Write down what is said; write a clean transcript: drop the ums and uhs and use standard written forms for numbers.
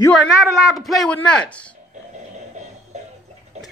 You are not allowed to play with nuts.